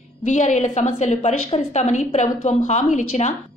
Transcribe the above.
వీఆర్ఏల సమస్యలు పరిష్కరిస్తామని ప్రభుత్వం హామీలిచ్చినా.